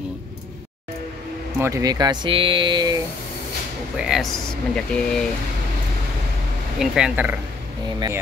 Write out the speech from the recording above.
Modifikasi UPS menjadi inverter ini ya.